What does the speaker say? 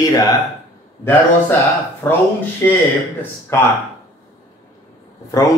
There was a frown shaped scar. Frown.